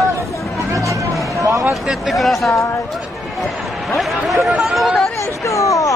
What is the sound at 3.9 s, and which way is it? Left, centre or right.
Chatter, centre.